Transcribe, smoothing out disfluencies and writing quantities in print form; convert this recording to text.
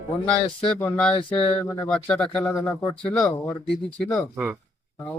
বন্যা এসে মানে বাচ্চাটা খেলাধুলা করছিল, ওর দিদি ছিল।